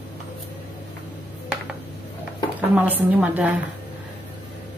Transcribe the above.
Kan malah senyum ada.